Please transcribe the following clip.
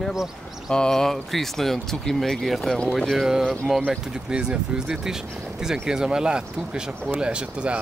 A Krisz nagyon cukin megígérte, hogy ma meg tudjuk nézni a főzdét is. 19-ben már láttuk, és akkor leesett az.